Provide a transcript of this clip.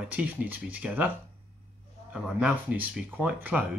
My teeth need to be together and my mouth needs to be quite closed.